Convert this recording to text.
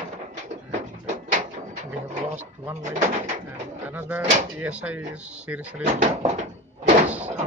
And we have lost one life, and another ASI is seriously injured. He is